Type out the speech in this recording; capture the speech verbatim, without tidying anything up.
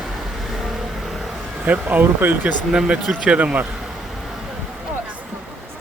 Hep Avrupa ülkesinden ve Türkiye'den var.